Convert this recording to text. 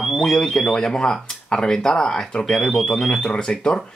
Muy débil que lo vayamos a reventar, a estropear el botón de nuestro receptor.